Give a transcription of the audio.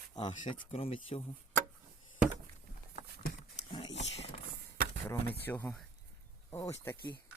А ще кроме цього. Ай, кроме цього, ось такі.